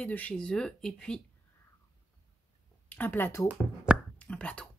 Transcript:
De chez eux. Et puis un plateau. Un plateau.